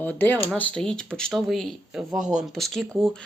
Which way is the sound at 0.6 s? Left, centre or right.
Left.